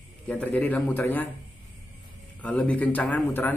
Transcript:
Yang terjadi dalam mutarnya lebih kencangan mutaran.